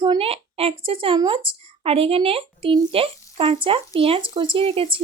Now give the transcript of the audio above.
ধনে 1 চা চামচ, আর এখানে 3টে কাঁচা পেঁয়াজ কুচিয়ে রেখেছি।